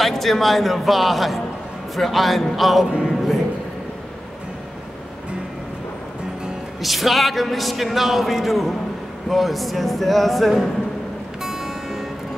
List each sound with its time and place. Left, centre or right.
0.0 s speech: centre
2.9 s music: centre
6.8 s speech: centre
11.4 s music: centre